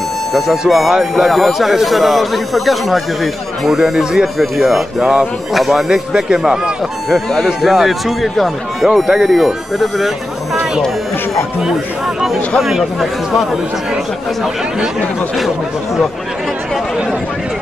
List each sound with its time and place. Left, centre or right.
0.3 s speech: centre
6.1 s speech: centre
7.6 s speech: centre
9.8 s speech: centre
12.6 s speech: centre